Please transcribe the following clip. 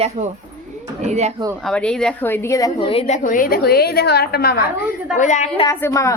দেখো, এই দেখো, আবার এই দেখো, এইদিকে দেখো, এই দেখো, এই দেখো, এই দেখো, আরেকটা মামা, ওই যে আরেকটা আছে মামা।